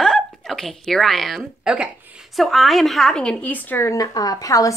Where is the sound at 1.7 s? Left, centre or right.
Centre.